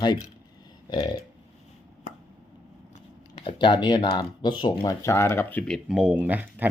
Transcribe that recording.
ให้ อาจารย์นิรนามก็ส่งมาช้านะครับ 11 โมงนะท่าน